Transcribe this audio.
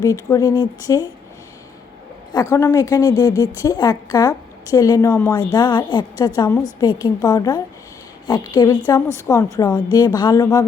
Bit করে নিচ্ছি। এখন আমি এখানে দিয়ে দিচ্ছি 1 কাপ চেলে নেওয়া ময়দা আর 1 চা চামচ baking powder, 1 table চামচ কর্নফ্লাওয়ার দিয়ে ভালোভাবে।